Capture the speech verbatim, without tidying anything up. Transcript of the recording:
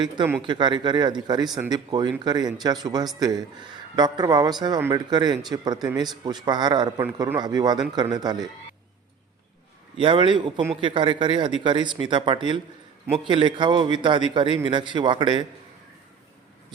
अतिरिक्त मुख्य कार्यकारी अधिकारी संदीप कोईनकर यांच्या शुभहस्ते डॉक्टर बाबासाहेब आंबेडकर यांचे प्रतिमेस पुष्पहार अर्पण करून अभिवादन करण्यात आले. यावेळी उपमुख्य कार्यकारी अधिकारी स्मिता पाटील, मुख्य लेखा व वित्त अधिकारी मीनाक्षी वाकडे.